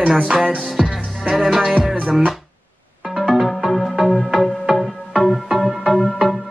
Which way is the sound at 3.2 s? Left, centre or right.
Centre.